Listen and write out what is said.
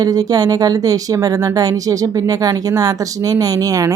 ശൈലജയ്ക്ക് അതിനേക്കാളും ദേഷ്യം വരുന്നുണ്ട്. അതിനുശേഷം പിന്നെ കാണിക്കുന്ന ആദർശിനെയും നയനയാണ്.